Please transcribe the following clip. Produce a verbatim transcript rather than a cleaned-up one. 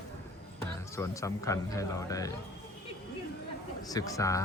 อ่าส่วนสำคัญให้เราได้ ศึกษา